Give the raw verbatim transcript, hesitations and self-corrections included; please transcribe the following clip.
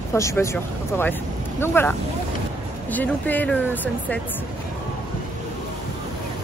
Enfin, je suis pas sûre. Enfin bref. Donc voilà. J'ai loupé le sunset.